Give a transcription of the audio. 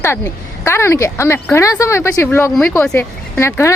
જ નહીં, કારણ કે અમે ઘણા સમય પછી વ્લોગ મૂક્યો છે અને ઘણા.